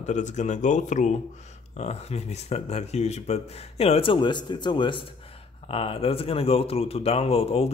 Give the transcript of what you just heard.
That it's gonna go through. Maybe it's not that huge, but you know, it's a list. It's a list that's gonna go through to download all.